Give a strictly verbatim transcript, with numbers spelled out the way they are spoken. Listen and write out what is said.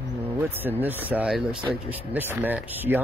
What's in this side? Looks like just mismatched yarn.